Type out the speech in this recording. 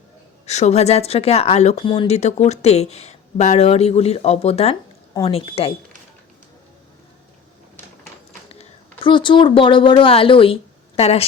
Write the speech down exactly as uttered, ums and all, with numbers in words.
শোভাযাত্রাকে আলোকমণ্ডিত করতে বারোয়ারিগুলির অবদান অনেকটাই। প্রচুর বড় বড় আলোয় তারা।